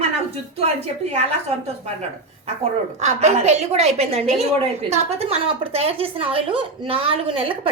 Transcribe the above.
నాకు జుత్తు అని చెప్పి ఎలా సంతోషపడ్డాడు ఆ కుర్రోడు. ఆ అబ్బాయి పెళ్లి కూడా అయిపోయిందండి. పెళ్లి కూడా అయిపోయింది. కాకపోతే మనం అప్పుడు తయారు చేసిన ఆయిల్ 4 నెలలకు.